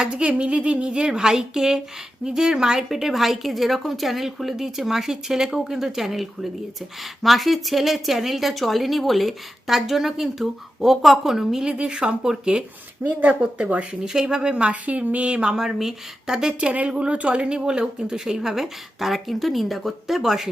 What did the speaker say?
আজকে মিলিদি নিজের ভাইকে, নিজের মায়ের পেটে ভাইকে যেরকম চ্যানেল খুলে দিয়েছে, মাসির ছেলেকেও কিন্তু চ্যানেল খুলে দিয়েছে। মাসির ছেলে চ্যানেলটা চলেনি বলে তার জন্য কিন্তু ও কখনো মিলিদির সম্পর্কে নিন্দা করতে বসেনি। সেইভাবে মাসির মেয়ে, মামার মেয়ে, তাদের চ্যানেলগুলো চলেনি বলেও কিন্তু সেইভাবে তারা কিন্তু নিন্দা করতে বসে।